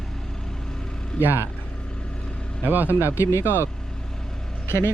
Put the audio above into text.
หญ้า แล้วก็สำหรับคลิปนี้ก็ แค่นี้